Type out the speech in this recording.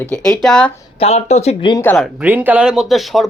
এইটা কালারটা হচ্ছে green colour. Green কালারের মধ্যে।